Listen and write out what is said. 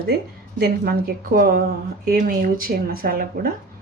దీనికి మనకి ఎక్కువ ఏమి యూజ్ చేయ మసాలా కూడా.